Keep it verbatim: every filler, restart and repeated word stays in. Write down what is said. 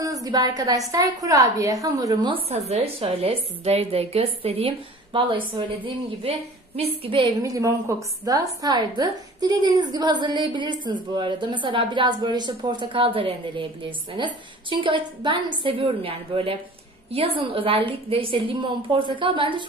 Gördüğünüz gibi arkadaşlar kurabiye hamurumuz hazır. Şöyle sizlere de göstereyim. Vallahi söylediğim gibi mis gibi evimi limon kokusu da sardı. Dilediğiniz gibi hazırlayabilirsiniz bu arada. Mesela biraz böyle işte portakal da rendeleyebilirsiniz. Çünkü ben seviyorum yani böyle yazın özellikle işte limon, portakal bence çok